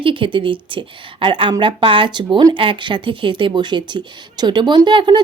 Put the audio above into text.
খেতে দিচ্ছে। আর আমরা পাঁচ বোন একসাথে খেতে বসেছি। ছোট বোন তো এখনও।